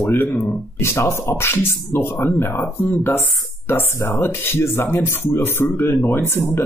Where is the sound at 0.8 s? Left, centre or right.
Left.